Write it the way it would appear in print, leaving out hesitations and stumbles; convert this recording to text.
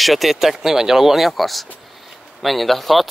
Sötétek, mi van, gyalogolni akarsz? Menj, de